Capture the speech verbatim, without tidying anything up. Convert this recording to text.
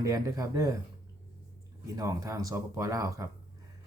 แดนด้วยครับเด้อ พี่น้องทางสปปลาวครับ